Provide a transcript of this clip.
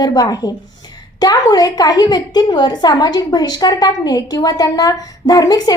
आहे. त्यामुळे काही व्यक्तींवर सामाजिक बहिष्कार टाकणे किंवा त्यांना धार्मिक.